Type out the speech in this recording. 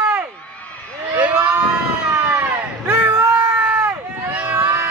立委！立委！